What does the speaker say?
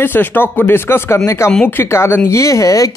इस स्टॉक को डिस्कस करने का मुख्य कारण ये है।